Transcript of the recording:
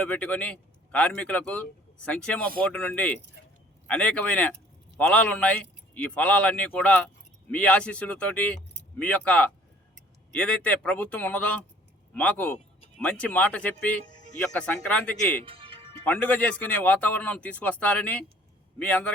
పెట్టుకొని కార్మికులకు సంక్షేమ బోర్డు నుండి అనేకమైన ఫలాలు ఉన్నాయి. ఈ ఫలాలన్నీ కూడా మీ ఆశీస్సులతోటి మీ యొక్క ఏదైతే ప్రభుత్వం ఉన్నదో మాకు మంచి మాట చెప్పి ఈ యొక్క సంక్రాంతికి పండుగ చేసుకునే వాతావరణం తీసుకొస్తారని మీ అందరి.